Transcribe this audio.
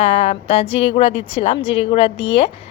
জিরে গুঁড়া দিচ্ছিলাম। জিরে গুঁড়া দিয়ে।